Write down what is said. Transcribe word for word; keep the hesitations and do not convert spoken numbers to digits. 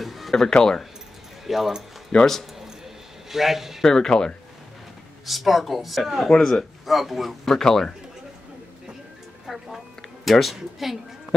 Favorite color? Yellow. Yours? Red. Favorite color? Sparkles. What is it? Uh, blue. Favorite color? Purple. Yours? Pink.